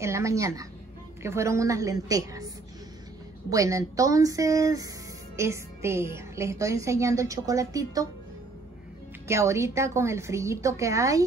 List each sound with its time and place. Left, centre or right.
0.0 s speech: centre
3.4 s speech: centre
9.3 s speech: centre